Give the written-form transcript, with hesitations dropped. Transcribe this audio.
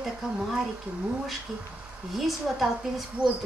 Комарики, мошки весело толпились в воздухе.